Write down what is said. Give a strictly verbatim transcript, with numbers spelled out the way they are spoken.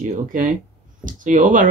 You, okay? So your overall